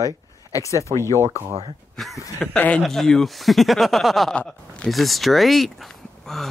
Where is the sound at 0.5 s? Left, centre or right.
Left.